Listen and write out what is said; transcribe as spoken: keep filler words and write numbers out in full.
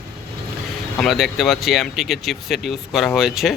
আমরা দেখতে পাচ্ছি এমটিকে চিপসেট ইউজ করা হয়েছে।